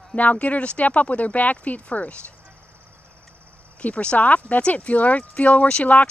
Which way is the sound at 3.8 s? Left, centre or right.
Left.